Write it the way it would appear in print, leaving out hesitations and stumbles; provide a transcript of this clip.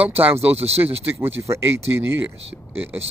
Sometimes those decisions stick with you for 18 years.